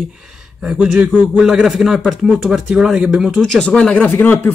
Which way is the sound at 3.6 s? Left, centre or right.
Centre.